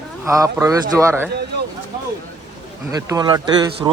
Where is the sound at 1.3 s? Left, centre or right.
Right.